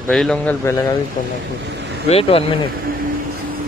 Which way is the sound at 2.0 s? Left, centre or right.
Left.